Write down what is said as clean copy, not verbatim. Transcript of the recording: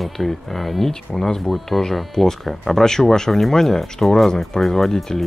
Нить у нас будет тоже плоская. Обращу ваше внимание, что у разных производителей